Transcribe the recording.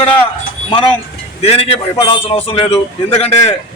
కూడా మనం దేనికి భయపడాల్సిన అవసరం లేదు. ఎందుకంటే